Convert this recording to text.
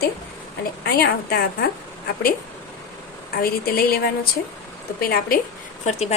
અને અહીંયા આવતા આ ભાગ આપણે આવી રીતે લઈ લેવાનો છે. તો પહેલાં આપણે ફરતી.